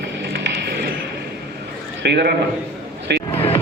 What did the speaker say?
శ్రీధర్ అన్న. శ్రీ.